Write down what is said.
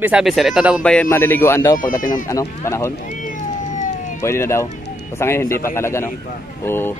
Sabi sir, ito daw ba yung maliliguan daw pagdating ng ano, panahon? Pwede na daw. So sa ngayon hindi pa talaga, no? Oo.